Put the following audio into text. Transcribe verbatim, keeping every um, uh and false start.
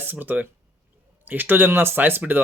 ಸಾಯಿಸ್ಬಿಡ್ತವೆ. ಎಷ್ಟೋ ಜನ ಸಾಯಿಸ್ಬಿಟ್ಟಿದಾವೆ.